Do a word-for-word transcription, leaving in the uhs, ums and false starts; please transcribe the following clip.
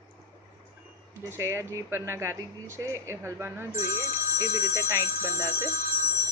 જે સયાજી પરના ગાદીજી છે એ હલવા ન જોઈએ એવી રીતે ટાઈટ બંધાશે.